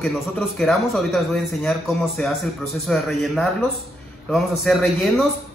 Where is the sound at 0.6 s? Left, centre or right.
Centre.